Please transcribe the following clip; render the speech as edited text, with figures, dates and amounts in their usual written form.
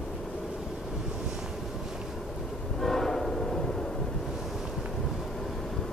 (no speech)